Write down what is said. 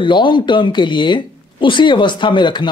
Long term के लिए उसी अवस्था में रखना।